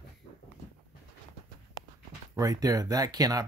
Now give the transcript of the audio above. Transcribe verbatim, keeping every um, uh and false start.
Right there. That cannot